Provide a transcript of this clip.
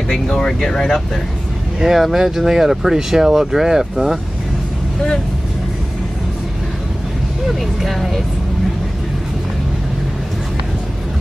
They can go and get right up there. Yeah, I imagine they got a pretty shallow draft, huh? Look at these guys.